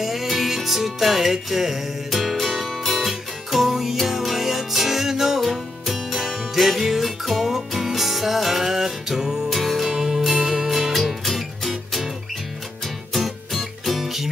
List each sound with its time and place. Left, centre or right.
0.0 s music: centre
2.0 s music: centre